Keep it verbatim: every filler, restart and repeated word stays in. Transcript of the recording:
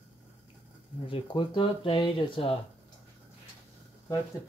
Here's a quick update. It's uh, got the